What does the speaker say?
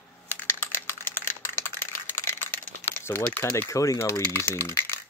So what kind of coating are we using?